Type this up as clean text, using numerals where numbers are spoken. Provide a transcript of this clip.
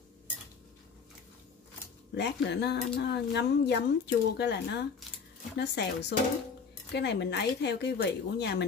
Lát nữa nó ngấm giấm chua cái là nó xèo xuống. Cái này mình ấy theo cái vị của nhà mình.